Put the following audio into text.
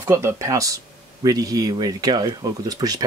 I've got the power ready here, ready to go. All I've got this push is